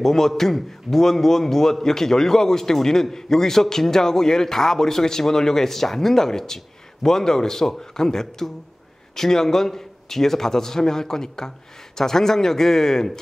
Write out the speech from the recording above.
뭐뭐 등, 무엇 무엇 무엇 이렇게 열거하고 있을 때 우리는 여기서 긴장하고 얘를 다 머릿속에 집어넣으려고 애쓰지 않는다 그랬지. 뭐 한다 그랬어? 그냥 냅둬. 중요한 건 뒤에서 받아서 설명할 거니까. 자, 상상력은.